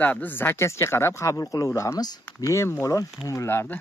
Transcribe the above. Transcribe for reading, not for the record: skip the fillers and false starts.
Zakazga qarab qabul qilaveramiz. Bemalol nomerlarni.